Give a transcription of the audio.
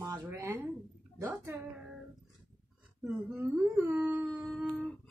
Mother and daughter.